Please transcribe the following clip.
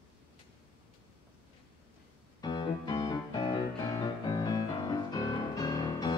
(no speech)